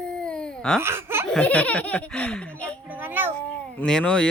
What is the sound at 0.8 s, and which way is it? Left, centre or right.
Speech, centre.